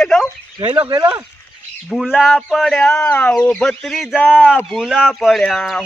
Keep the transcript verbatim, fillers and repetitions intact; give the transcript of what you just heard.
કહું? ગયેલો ગયેલો. ભૂલા પડ્યા ઓ ભત્રીજા, ભૂલા પડ્યા.